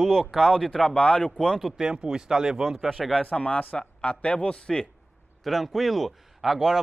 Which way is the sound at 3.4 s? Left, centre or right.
Left.